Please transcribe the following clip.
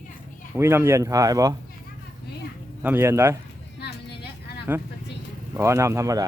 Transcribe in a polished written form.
มีน้ำเย็นขายบ่ น้ำเย็นได้ น้ำมันนี่แหละอันนั้น ฮะ ปจิ บอกว่าน้ำธรรมดา